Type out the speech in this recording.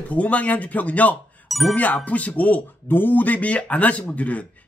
보험왕의 한주평은요, 몸이 아프시고 노후 대비 안 하신 분들은